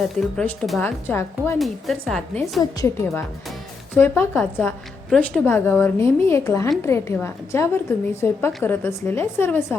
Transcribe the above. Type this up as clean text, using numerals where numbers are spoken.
पृष्ठभाग, चाकू आणि इतर साधने स्वच्छ ठेवा. स्वयंपाकाचा पृष्ठभागावर नेहमी एक लहान ट्रे ठेवा, ज्यावर तुम्ही स्वयंपाक करत असलेले सर्व.